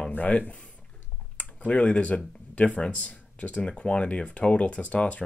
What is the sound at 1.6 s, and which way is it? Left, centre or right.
Speech, left.